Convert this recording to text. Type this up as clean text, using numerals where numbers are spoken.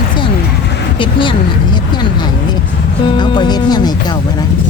เซียนเฮ็ดเฮียนน่ะเฮ็ดเฮียนให้เด้ เอาไปเฮ็ดเฮียนให้เจ้าไปนะ